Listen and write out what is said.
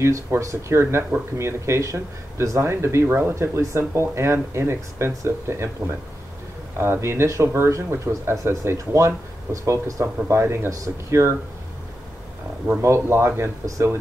Used for secure network communication, designed to be relatively simple and inexpensive to implement. The initial version, which was SSH1, was focused on providing a secure remote login facility.